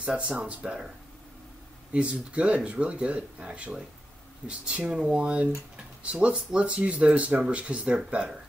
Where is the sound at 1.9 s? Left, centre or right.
Right.